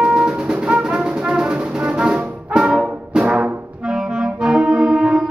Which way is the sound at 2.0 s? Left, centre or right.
Centre.